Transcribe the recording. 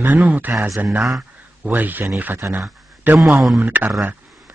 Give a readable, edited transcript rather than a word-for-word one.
ምኑ ተያዘና ወየኔ ፈተና፣ ደሞ አሁን ምን ቀረ?